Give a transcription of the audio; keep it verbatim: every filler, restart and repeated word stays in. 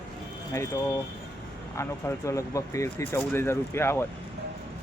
નહીં તો આનો ખર્ચો લગભગ તેરથી ચૌદ હજાર રૂપિયા આવત.